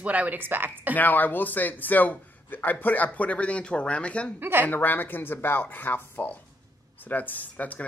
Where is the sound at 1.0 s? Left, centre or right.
Left.